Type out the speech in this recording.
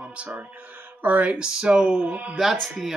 I'm sorry. All right, so that's the